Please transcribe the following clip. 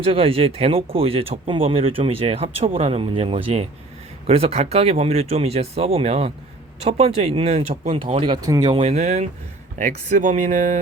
문제가 이제 대놓고 이제 적분 범위를 좀 이제 합쳐보라는 문제인 거지. 그래서 각각의 범위를 좀 이제 써보면 첫 번째 있는 적분 덩어리 같은 경우에는 x 범위는